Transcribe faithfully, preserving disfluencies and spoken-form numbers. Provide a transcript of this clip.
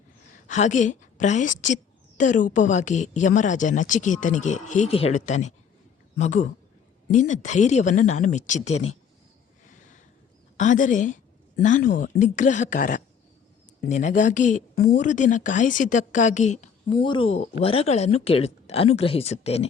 ಹಾಗೆ ಪ್ರಾಯಶ್ಚಿತ್ತ ರೂಪವಾಗಿ ಯಮರಾಜ ನಚಿಕೇತನಿಗೆ ಹೀಗೆ ಹೇಳುತ್ತಾನೆ, ಮಗು, ನಿನ್ನ ಧೈರ್ಯವನ್ನು ನಾನು ಮೆಚ್ಚಿದ್ದೇನೆ. ಆದರೆ ನಾನು ನಿಗ್ರಹಕಾರ. ನಿನಗಾಗಿ ಮೂರು ದಿನ ಕಾಯಿಸಿದ್ದಕ್ಕಾಗಿ ಮೂರು ವರಗಳನ್ನು ಕೇಳು ಅನುಗ್ರಹಿಸುತ್ತೇನೆ.